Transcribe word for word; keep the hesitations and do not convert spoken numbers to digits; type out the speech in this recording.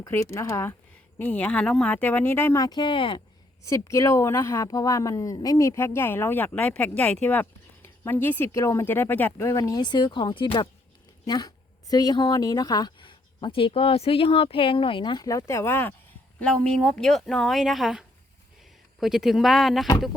คลิปนะคะ นี่อาหารน้องหมาแต่วันนี้ได้มาแค่สิบกิโลนะคะ เพราะว่ามันไม่มีแพ็คใหญ่เราอยากได้แพ็คใหญ่ที่แบบ มันยี่สิบกิโลมันจะได้ประหยัดด้วยวันนี้ซื้อของที่แบบ นะซื้อยี่ห้อนี้นะคะ บางทีก็ซื้อยี่ห้อแพงหน่อยนะ แล้วแต่ว่า เรามีงบเยอะน้อยนะคะ เพื่อจะถึงบ้านนะคะทุกคน